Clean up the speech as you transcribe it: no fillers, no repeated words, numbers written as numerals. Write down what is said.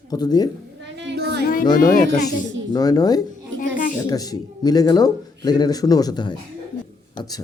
কত দিয়ে? 9 9 81, 9 9 81 মিলে গেল। তাহলে এখানে একটা শূন্য বসাতে হয়। আচ্ছা।